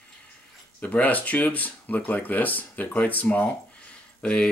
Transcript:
The brass tubes look like this. They're quite small. They